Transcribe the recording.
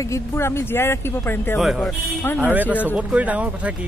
গীতবোৰ আমি জীয়াই ৰাখিব পাৰিম তেওঁলোকৰ। আৰু এটা চবতকৈ ডাঙৰ কথা কি?